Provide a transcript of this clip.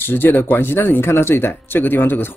直接的关系。但是你看到这一带这个地方这个。